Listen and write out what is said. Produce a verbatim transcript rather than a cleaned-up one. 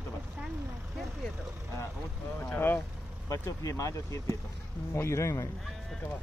बच्चों पिए माँ जो खीर पिए तो। What are you doing, mate?